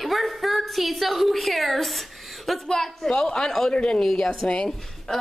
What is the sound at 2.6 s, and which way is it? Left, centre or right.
Speech, centre.